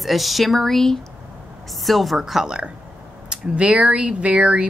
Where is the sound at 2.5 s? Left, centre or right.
Right.